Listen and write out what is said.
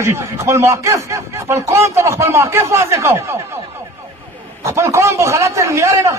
خپل موقف، خپل قوم ته خپل موقف واضح کو، خپل قوم به غلط نیارې نه.